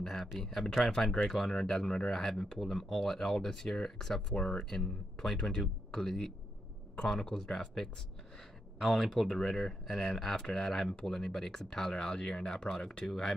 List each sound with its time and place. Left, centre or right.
0.0 s speech: centre
4.4 s speech: left
4.6 s speech: centre
8.9 s speech: centre